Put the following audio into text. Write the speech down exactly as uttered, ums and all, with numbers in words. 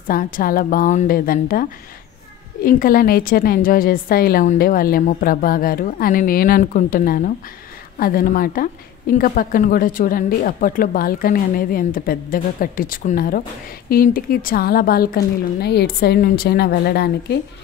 చాలా బాగుండేదంట. ఇంకా అలా నేచర్ని ఎంజాయ్ చేస్తా ఇలా ఉండేవాళ్ళేమో ప్రభా గారు అని నేను అనుకుంటున్నాను, అదనమాట. ఇంకా పక్కన కూడా చూడండి, అప్పట్లో బాల్కనీ అనేది ఎంత పెద్దగా కట్టించుకున్నారో. ఈ ఇంటికి చాలా బాల్కనీలు ఉన్నాయి, ఎటు సైడ్ నుంచి అయినా వెళ్ళడానికి.